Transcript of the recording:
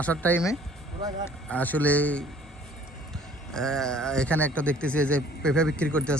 আসার টাইমে আসলে এখানে একটা দেখতেছি যে পেঁপে বিক্রি করতে।